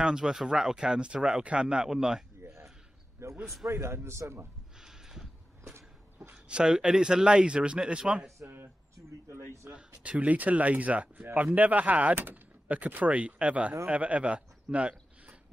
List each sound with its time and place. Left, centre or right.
0.0 s speech: centre
3.2 s a man's voice: right
4.7 s a sound: centre
5.6 s a sound: right
6.3 s speech: centre
10.0 s speech: right